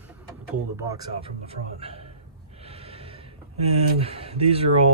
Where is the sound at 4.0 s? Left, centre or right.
Centre.